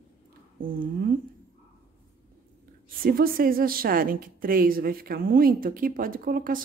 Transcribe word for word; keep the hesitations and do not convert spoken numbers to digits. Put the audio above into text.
Um. Se vocês acharem que três vai ficar muito aqui, pode colocar só.